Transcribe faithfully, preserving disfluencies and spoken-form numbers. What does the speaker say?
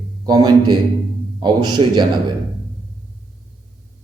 কমেন্টে অবশ্যই জানাবেন।